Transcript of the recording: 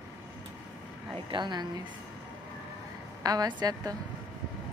Haikal nangis. Awas jatuh.